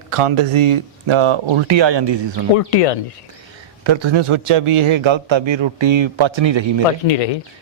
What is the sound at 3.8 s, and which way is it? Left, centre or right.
Speech, right.